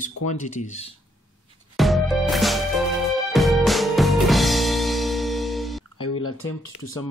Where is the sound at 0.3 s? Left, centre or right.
Left.